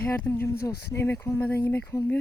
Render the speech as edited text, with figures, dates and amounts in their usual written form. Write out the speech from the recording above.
Yardımcımız olsun. Emek olmadan yemek olmuyor.